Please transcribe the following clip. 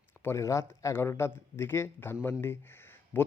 পরে রাত 11টার দিকে ধানমন্ডি।